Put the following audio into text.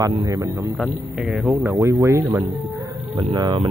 Banh thì mình không tính, cái cây thuốc nào quý quý là mình.